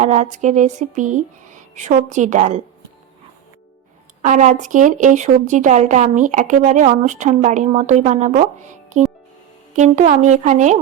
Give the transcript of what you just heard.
আর আজকের রেসিপি সবজি ডাল। আর আজকের এই সবজি ডালটা আমি একেবারে অনুষ্ঠান বাড়ির মতোই বানাবো, কিন্তু আমি এখানে